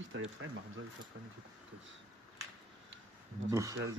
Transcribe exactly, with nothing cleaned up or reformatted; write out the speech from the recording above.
Ich da jetzt reinmachen soll, ich habe gar nicht geguckt. Das.